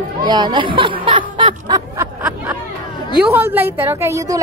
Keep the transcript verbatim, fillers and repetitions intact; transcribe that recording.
Yan. You hold later, okay? You do.